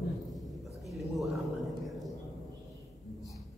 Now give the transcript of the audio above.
Parce que li muy wax am na intérêt.